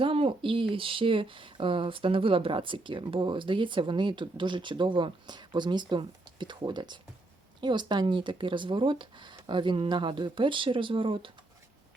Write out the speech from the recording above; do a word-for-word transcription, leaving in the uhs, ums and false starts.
І ще е, встановила брацики, бо, здається, вони тут дуже чудово по змісту підходять. І останній такий розворот, він нагадує перший розворот.